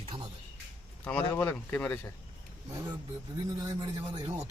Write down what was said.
থানাতে। আমাদেরকে বলেন কে মেরেছে? মানে বিভিন্ন জনে মেরেছে, এবার এখন।